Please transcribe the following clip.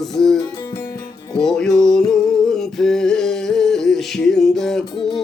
Koyunun peşinde.